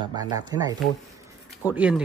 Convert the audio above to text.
Bàn đạp thế này thôi. Cốt yên thì.